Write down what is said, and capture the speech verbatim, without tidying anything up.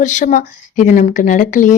வருஷமா இது நமக்கு நடக்கலையே.